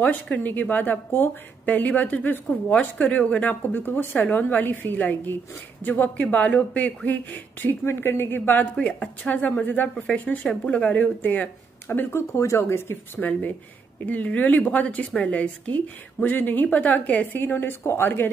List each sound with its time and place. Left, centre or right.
0.0 s a woman's voice: left
8.7 s a woman's voice: centre
11.9 s speech: left
13.2 s a woman's voice: left